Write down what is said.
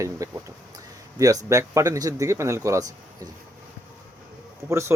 Back পার্টটা viewers, back পার্টের নিচের দিকে প্যানেল করা আছে, এই যে উপরে।